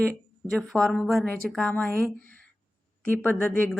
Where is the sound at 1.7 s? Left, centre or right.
Left.